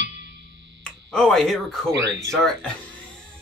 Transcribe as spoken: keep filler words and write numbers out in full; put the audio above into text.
Oh, I hit record. Sorry.